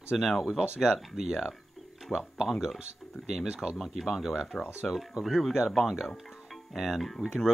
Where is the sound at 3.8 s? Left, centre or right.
Centre.